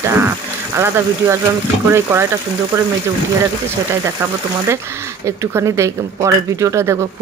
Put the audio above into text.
আলাদা ভিডিও আসবে, আমি কী করে এই কড়াইটা সুন্দর করে মেজে উঠিয়ে রেখেছি সেটাই দেখাবো তোমাদের একটুখানি। পরের ভিডিওটা দেখবো।